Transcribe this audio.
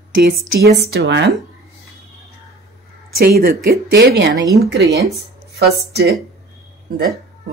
Tastiest one. செய்ததுக்கு தேவையான ingredients first இந்த.